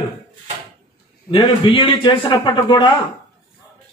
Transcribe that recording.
నేను బిఈడి చేసినప్పటికి కూడా.